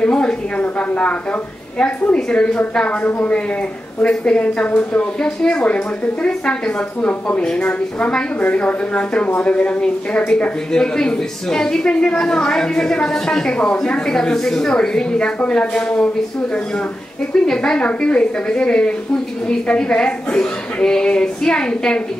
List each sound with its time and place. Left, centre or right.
0.0 s a woman's voice: centre
2.3 s a woman's voice: left
7.0 s a woman's voice: left
17.3 s a woman's voice: centre